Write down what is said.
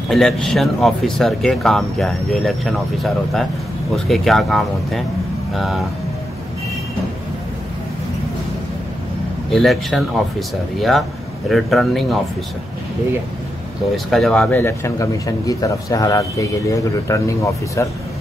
Election officer के काम क्या है? जो इलेक्शन ऑफिसर होता है उसके क्या काम होते हैं? इलेक्शन ऑफिसर या रिटर्निंग ऑफिसर, ठीक है। तो इसका जवाब है इलेक्शन कमीशन की तरफ से हर हल्के के लिए एक रिटर्निंग ऑफिसर।